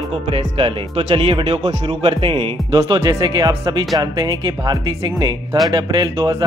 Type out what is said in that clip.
को प्रेस कर लें। तो चलिए वीडियो को शुरू करते हैं। दोस्तों, जैसे कि आप सभी जानते हैं कि भारती सिंह ने 3 अप्रैल 2000।